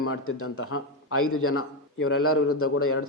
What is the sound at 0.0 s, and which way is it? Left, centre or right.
Speech, left.